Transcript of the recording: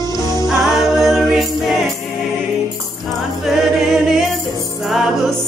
I will remain confident in this. I will.